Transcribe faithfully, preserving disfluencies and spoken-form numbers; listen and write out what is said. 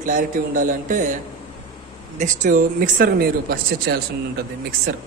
Clarity ఉండాలంటే next mixer మీరు purchase చేయాల్సి ఉంటుంది. మిక్సర్.